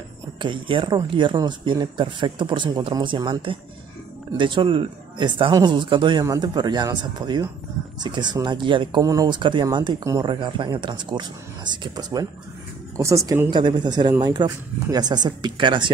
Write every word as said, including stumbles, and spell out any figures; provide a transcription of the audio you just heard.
Ok, hierro, el hierro nos viene perfecto por si encontramos diamante. De hecho, estábamos buscando diamante, pero ya no se ha podido. Así que es una guía de cómo no buscar diamante y cómo regarla en el transcurso. Así que pues bueno, cosas que nunca debes hacer en Minecraft, ya se hace picar hacia